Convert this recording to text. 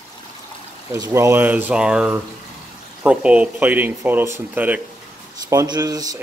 as well as our purple plating photosynthetic sponges.